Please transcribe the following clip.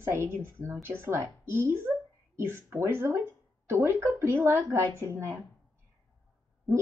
Единственного числа is использовать только прилагательное.